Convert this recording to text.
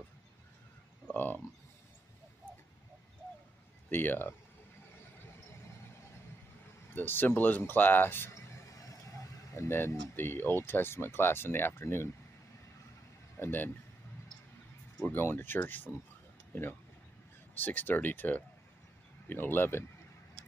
the symbolism class, and then the Old Testament class in the afternoon, and then we're going to church from 6:30 to 11.